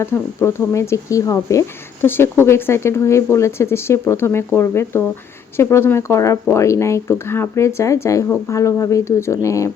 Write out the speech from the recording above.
প্রথমে যে কি হবে। তো সে খুব এক্সাইটেড হয়েই বলেছে যে সে প্রথমে করবে। তো সে প্রথমে করার পর ইনায়া একটু ঘাবড়ে যায়। যাই হোক, ভালোভাবেই দুজনে।